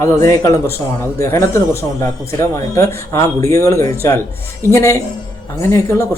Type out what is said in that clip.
അത് അതിനേക്കാളും പ്രശ്നമാണ്. അത് ദഹനത്തിന് പ്രശ്നമുണ്ടാക്കും സ്ഥിരമായിട്ട് ആ ഗുളികകൾ കഴിച്ചാൽ. അങ്ങനെയൊക്കെയുള്ള.